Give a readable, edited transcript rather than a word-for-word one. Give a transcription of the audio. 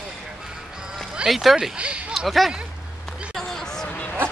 8:30. Okay.